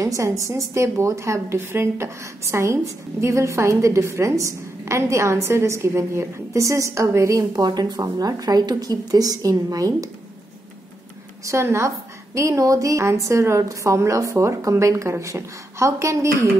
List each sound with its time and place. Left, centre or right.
0.0 s a woman's voice: right
11.4 s a woman's voice: right